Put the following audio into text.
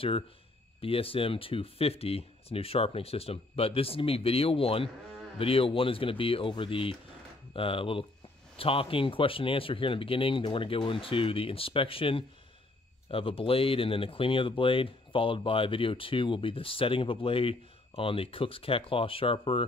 BSM 250. It's a new sharpening system. But this is gonna be video one. Video one is gonna be over the little talking question and answer here in the beginning. Then we're gonna go into the inspection of a blade and then the cleaning of the blade, followed by video two will be the setting of a blade on the Cook's Cat Claw Sharper.